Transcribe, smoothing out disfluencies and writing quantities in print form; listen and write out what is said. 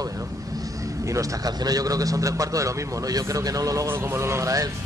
¿No? Y nuestras canciones yo creo que son tres cuartos de lo mismo, ¿no? Yo creo que no lo logro como lo logra él.